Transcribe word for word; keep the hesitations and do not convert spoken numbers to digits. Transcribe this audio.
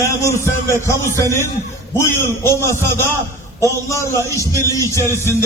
Memur Sen ve Kamu Sen'in bu yıl o masada onlarla işbirliği içerisinde.